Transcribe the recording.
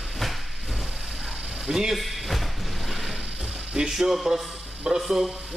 Вниз. Еще бросок.